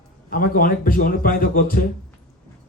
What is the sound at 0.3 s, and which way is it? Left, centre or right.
A man's voice, left.